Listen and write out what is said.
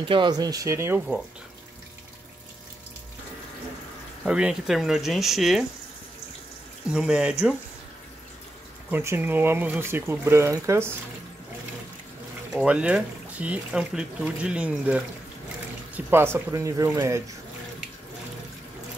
Que elas encherem, eu volto. A aguinha aqui terminou de encher no médio. Continuamos no ciclo brancas. Olha que amplitude linda que passa para o nível médio.